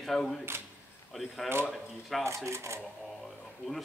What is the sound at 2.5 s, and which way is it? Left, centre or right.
Speech, right.